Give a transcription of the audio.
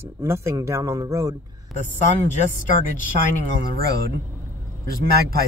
Nothing down on the road. The sun just started shining on the road. There's magpies.